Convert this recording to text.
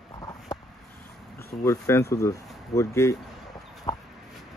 Just a wood fence with a wood gate.